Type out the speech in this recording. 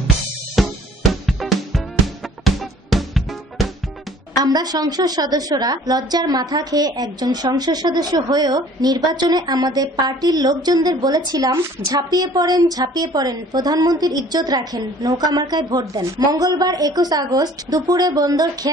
আমরা সংসদ সদস্যরা লজ্জার মাথা খেয়ে একজন সংসদ সদস্য হয়েও নির্বাচনে আমাদের পার্টির লোকজনদের বলেছিলাম, ঝাঁপিয়ে পড়েন, ঝাঁপিয়ে পড়েন, প্রধানমন্ত্রীর ইজ্জত রাখেন, নৌকা মার্কায় ভোট দেন। মঙ্গলবার ২১ আগস্ট দুপুরে বন্দর।